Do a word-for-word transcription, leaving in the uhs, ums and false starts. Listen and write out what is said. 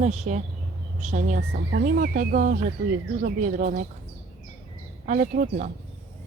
One się przeniosą. Pomimo tego, że tu jest dużo biedronek, ale trudno.